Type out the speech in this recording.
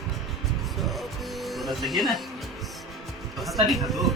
थोडासा घे ना. तो हाताने खातो.